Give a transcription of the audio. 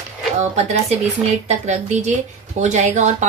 15 से 20 मिनट तक रख दीजिए, हो जाएगा। और